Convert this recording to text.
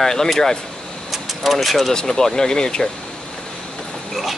All right, let me drive. I want to show this in the blog. No, give me your chair.